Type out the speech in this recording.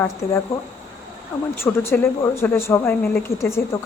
কাটতে। দেখো আমার ছোট ছেলে বড় ছেলে সবাই মিলে কেটেছে। তো।